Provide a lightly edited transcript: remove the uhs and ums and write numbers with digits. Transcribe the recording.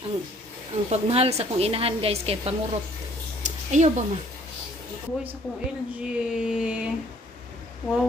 Ang pagmahal sa kong inahan, guys, kay pangurot. Ayaw ba, ma? Uy, sa kong LG. Wow.